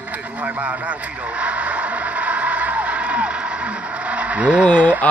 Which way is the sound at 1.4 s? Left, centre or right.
Right.